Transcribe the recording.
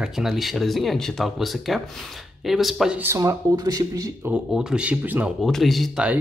Aqui na lixeirazinha digital que você quer. E aí você pode adicionar outros tipos não, outras digitais.